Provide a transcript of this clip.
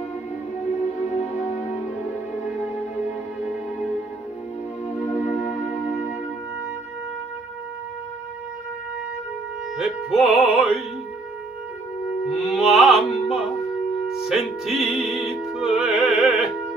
E poi, mamma, sentite.